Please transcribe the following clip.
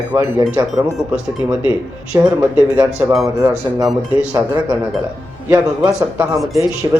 गायकवाड यांच्या प्रमुख उपस्थितीमध्ये शहर मध्य विधानसभा मतदारसंघामध्ये साजरा करण्यात आला. या भगवा सप्ताहामध्ये शिव.